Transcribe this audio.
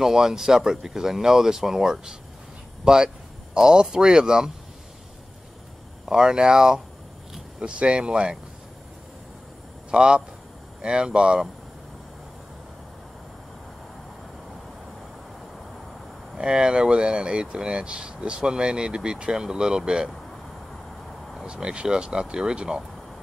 One separate because I know this one works. But all three of them are now the same length, top and bottom. And they're within an eighth of an inch. This one may need to be trimmed a little bit. Let's make sure that's not the original.